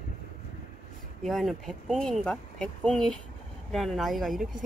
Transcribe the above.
이 아이는 백봉인가? 백봉이라는 아이가 이렇게.